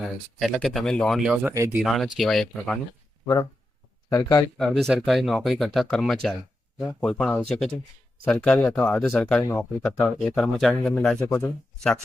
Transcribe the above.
એટલે કે તમે લોન લેવો છો એ ધિરાણ જ કહેવાય એક પ્રકારનું, બરાબર. સરકારી, અર્ધ સરકારી નોકરી કરતા કર્મચારી, બરાબર? કોઈ પણ આવી શકે છે. સરકારી અથવા અર્ધ સરકારી નોકરી કરતા હોય એ કર્મચારીને તમે લાવી શકો છો. સાક્ષી.